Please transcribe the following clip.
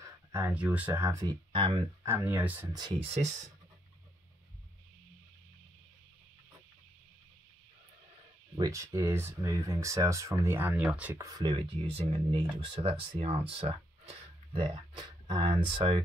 And you also have the amniocentesis, which is moving cells from the amniotic fluid using a needle. So that's the answer there. And so